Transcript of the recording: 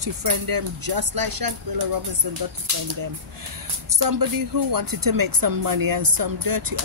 Friend them, just like Shanquella Robinson dirty friend them. Somebody who wanted to make some money and some dirty.